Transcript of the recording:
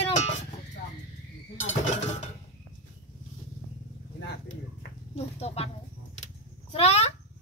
នោះទៅបាត់ស្រ។